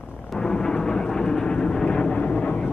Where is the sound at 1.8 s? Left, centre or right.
Left.